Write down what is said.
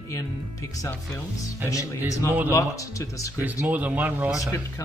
In Pixar films, especially, it's not locked to the script. There's more than one writer.